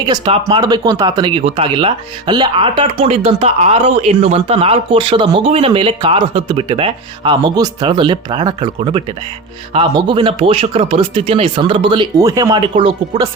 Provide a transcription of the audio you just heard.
ಹೇಗೆ ಸ್ಟಾಪ್ ಮಾಡಬೇಕು ಅಂತ ಆತನಿಗೆ ಗೊತ್ತಾಗಿಲ್ಲ. ಅಲ್ಲೇ ಆಟ ಆಡ್ಕೊಂಡಿದ್ದಂಥ ಆರವ್ ಎನ್ನುವಂತ 4 ವರ್ಷದ ಮಗುವಿನ ಮೇಲೆ ಕಾರು ಹತ್ತು ಬಿಟ್ಟಿದೆ. ಆ ಮಗು ಸ್ಥಳದಲ್ಲೇ ಪ್ರಾಣ ಕಳ್ಕೊಂಡು ಬಿಟ್ಟಿದೆ. ಆ ಮಗುವಿನ ಪೋಷಕರ ಪರಿಸ್ಥಿತಿಯನ್ನು ಈ ಸಂದರ್ಭದಲ್ಲಿ ಊಹೆ ಮಾಡಿಕೊಳ್ಳೋಕ್ಕೂ ಕೂಡ.